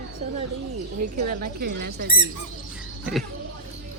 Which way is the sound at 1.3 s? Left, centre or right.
Right.